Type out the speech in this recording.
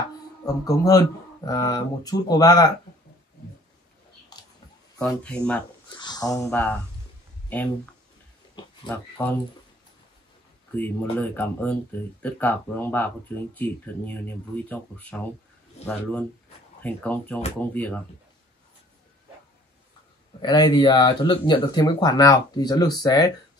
Ấm cúng hơn một chút cô bác ạ. Con thay mặt ông bà, em và con gửi một lời cảm ơn tới tất cả quý ông bà, cô chú anh chị thật nhiều niềm vui trong cuộc sống và luôn thành công trong công việc ạ. Ở đây thì cháu Lực nhận được thêm cái khoản nào thì cháu Lực sẽ